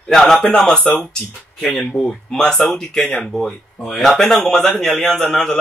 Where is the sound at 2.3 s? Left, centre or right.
Centre.